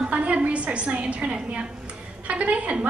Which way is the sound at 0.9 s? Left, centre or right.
Right.